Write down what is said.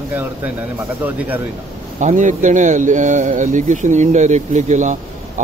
कांय अर्थ ना आनी म्हाका तो अधिकारूय ना. आनी एक तेणें एलिगेशन इनडायरेक्टली केलां.